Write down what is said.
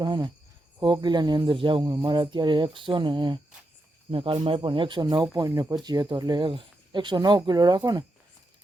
હા ને, 100 કિલોની અંદર જવું હોય. મારે અત્યારે 100 ને, મેં કાલમાં પણ 109.25 હતો, એટલે 109 કિલો રાખો ને.